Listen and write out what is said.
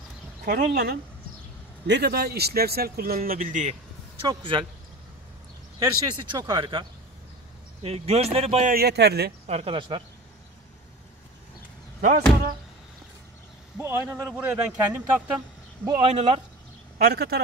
Corolla'nın ne kadar işlevsel kullanılabildiği çok güzel. Her şeysi çok harika. Gözleri bayağı yeterli arkadaşlar. Daha sonra bu aynaları buraya ben kendim taktım. Bu aynalar arka taraf.